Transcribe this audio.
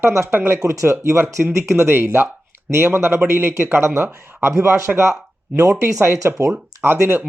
നഷ്ടങ്ങളെക്കുറിച്ച് ഇവർ ചിന്തിക്കുന്നതേയില്ല. നിയമ നടപടിയിലേക്ക് കടന്ന് അഭിഭാഷക നോട്ടീസ് അയച്ചപ്പോൾ അതിന്